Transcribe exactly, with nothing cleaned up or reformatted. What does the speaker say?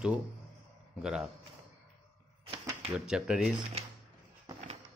To graph. Your chapter is.